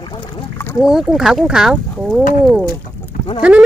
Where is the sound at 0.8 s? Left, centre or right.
Centre.